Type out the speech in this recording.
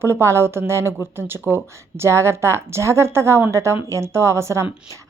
పాలవుతుంది అని గుర్తుంచుకో. జాగ్రత్తగా ఉండటం ఎంతో అవసరం.